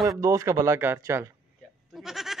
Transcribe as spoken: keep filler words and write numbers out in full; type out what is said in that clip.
दोस्त का भला कर, चल।